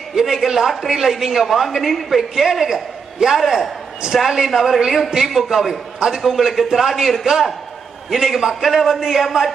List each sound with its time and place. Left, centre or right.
0.2 s a man's voice: centre
6.0 s a man's voice: right
6.2 s a man's voice: centre
8.1 s a man's voice: centre